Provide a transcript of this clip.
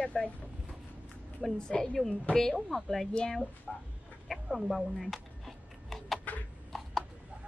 Ra cây. Mình sẽ dùng kéo hoặc là dao cắt phần bầu này.